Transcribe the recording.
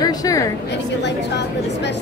For sure. And if you like chocolate, especially.